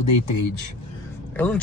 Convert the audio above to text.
Day trade. Eu não